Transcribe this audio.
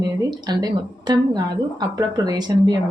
తినేది. అంటే మొత్తం కాదు, అప్పుడప్పుడు రేషన్ బియ్యం.